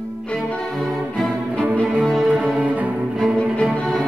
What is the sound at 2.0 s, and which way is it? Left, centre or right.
Music, centre.